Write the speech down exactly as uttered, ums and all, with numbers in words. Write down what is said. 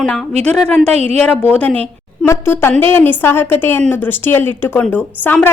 ವಿದುರರಂಥ ಹಿರಿಯರ ಬೋಧನೆ ಮತ್ತು ತಂದೆಯ ನಿಸ್ಸಹಾಯಕತೆಯನ್ನು ದೃಷ್ಟಿಯಲ್ಲಿಟ್ಟುಕೊಂಡು. ಸಾಮ್ರಾಜ್ಯ.